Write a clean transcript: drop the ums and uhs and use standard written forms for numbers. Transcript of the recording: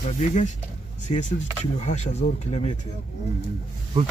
Пробегаш 348 ҳазор километр.